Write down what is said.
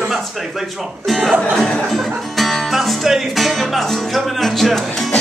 Maths Dave later on. Maths Dave, King of Maths, I'm coming at you.